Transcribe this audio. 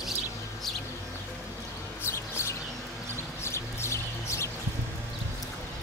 (no speech)